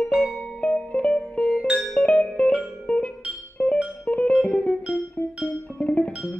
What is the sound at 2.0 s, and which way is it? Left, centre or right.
Music, left.